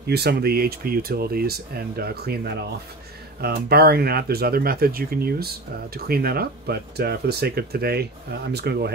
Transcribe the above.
Use some of the HP utilities and clean that off. Barring that, there's other methods you can use to clean that up, but for the sake of today, I'm just going to go ahead.